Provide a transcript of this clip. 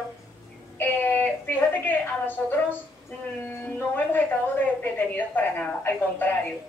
Fíjate que a nosotros no hemos estado detenidos para nada, al contrario.